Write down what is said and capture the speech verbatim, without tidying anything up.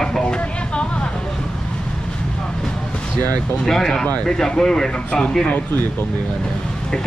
这个功能较歹，剩透水的功能按呢。